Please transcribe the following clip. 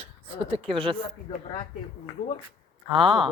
Все-таки вже Хотіла підобрати узор. А.